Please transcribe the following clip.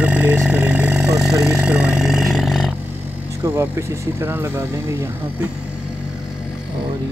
Replace करेंगे और service करवाएंगे मशीन। इसको वापस इसी तरह लगा देंगे यहाँ पे। और।